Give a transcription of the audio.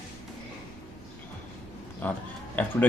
আর F টুটা।